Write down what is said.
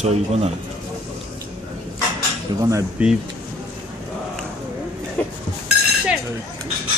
So you're gonna be. Sure.